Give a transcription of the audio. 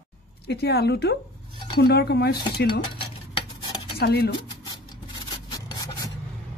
এতিয়া আলুটো সুন্দৰকৈ মই চুচিলোঁ, চালিলোঁ।